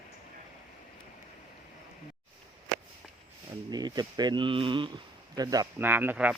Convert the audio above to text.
อันนี้จะเป็น ระดับน้ำนะครับ